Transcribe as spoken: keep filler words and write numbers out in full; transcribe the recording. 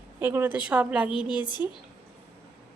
এগুলোতে সব লাগিয়ে দিয়েছি।